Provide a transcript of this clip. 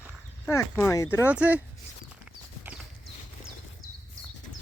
Tak, moi drodzy.